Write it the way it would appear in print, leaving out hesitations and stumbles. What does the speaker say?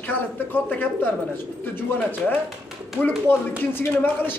Kalitda katta kaptar mana shu bitta juvanacha o'lib qoldi. Ikkinchisiga nima qilish?